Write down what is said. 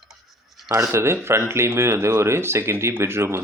அடுத்தது ஃப்ரண்ட்லேயுமே வந்து ஒரு செகண்டரி பெட்ரூம்.